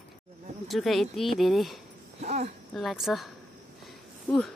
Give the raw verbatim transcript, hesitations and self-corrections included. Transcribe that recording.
जुका यति धेरै लाग्छ। ऊ।